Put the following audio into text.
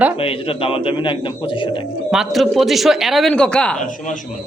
ভাই এই জোড়ার দামাদামি না, একদম 2500 টাকা। মাত্র 2500 অ্যারাবিয়ান কোকা। সমান সমান।